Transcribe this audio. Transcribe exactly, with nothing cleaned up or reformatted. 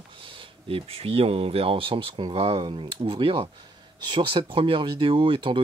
Et puis on verra ensemble ce qu'on va euh, ouvrir. Sur cette première vidéo, étant donné